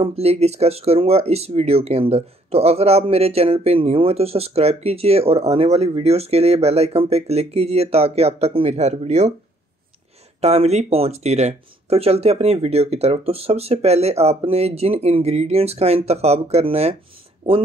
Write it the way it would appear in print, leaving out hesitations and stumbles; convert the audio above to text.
Complete discuss करूंगा इस video के अंदर। तो अगर आप मेरे चैनल पे न्यू हैं तो सब्सक्राइब कीजिए और आने वाली वीडियोस के लिए बेल आइकन पे क्लिक कीजिए ताकि आप तक मेरी हर वीडियो टाइमली पहुंचती रहे। तो चलते अपनी वीडियो की तरफ। तो सबसे पहले आपने जिन इंग्रेडिएंट्स का इंतखाब करना है उन